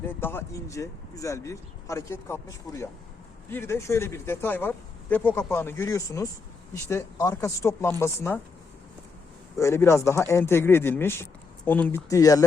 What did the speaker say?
Ve daha ince, güzel bir hareket katmış buraya. Bir de şöyle bir detay var. Depo kapağını görüyorsunuz. İşte arka stop lambasına böyle biraz daha entegre edilmiş. Onun bittiği yerler.